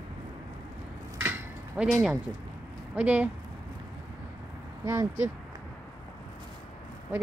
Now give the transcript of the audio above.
おいで、にゃんちゅ。おいで。にゃんちゅ。おいで。